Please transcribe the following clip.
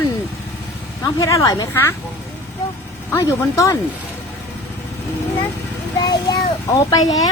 น้องเพชรอร่อยไหมคะ อ๋ออยู่บนต้น โอ้ไปแล้ว